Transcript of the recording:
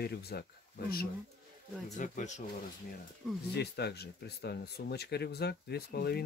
Рюкзак большой. Рюкзак большого размера. Здесь также представлена сумочка-рюкзак 2,5.